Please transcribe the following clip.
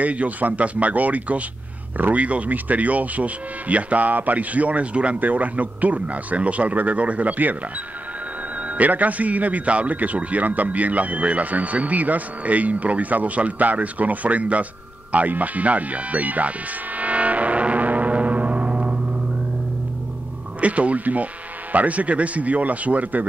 Destellos fantasmagóricos, ruidos misteriosos y hasta apariciones durante horas nocturnas en los alrededores de la piedra. Era casi inevitable que surgieran también las velas encendidas e improvisados altares con ofrendas a imaginarias deidades. Esto último parece que decidió la suerte de